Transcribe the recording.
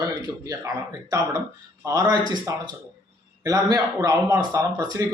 பலனளிக்கக்கூடிய காலம். 8ஆம் இடம் ஆராய்ச்சி ஸ்தானம் சொல்லுவோம். எல்லாருமே ஒரு அவமான ஸ்தானம், பிரச்சனைக்கு.